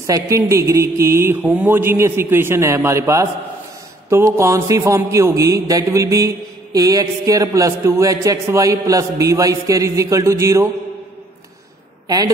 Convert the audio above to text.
Second degree की homogeneous equation है हमारे पास, तो वो कौन सी फॉर्म की होगी? That will be a x square plus 2hxy plus b y square is equal to 0 and।